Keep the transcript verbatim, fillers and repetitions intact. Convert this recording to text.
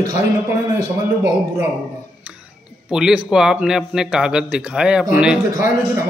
दिखाई न पड़े, नहीं समझ लो बहुत बुरा होगा। पुलिस को आपने अपने कागज दिखाए? अपने कागज दिखाए, लेकिन।